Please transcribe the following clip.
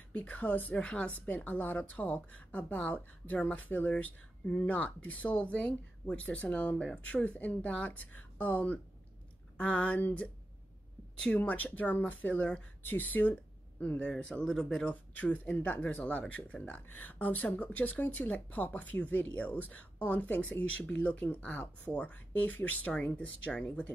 Because there has been a lot of talk about Dermafillers not dissolving, which there's an element of truth in that, and too much Dermafiller too soon. There's a little bit of truth in that. There's a lot of truth in that. So I'm just going to like pop a few videos on things that you should be looking out for if you're starting this journey with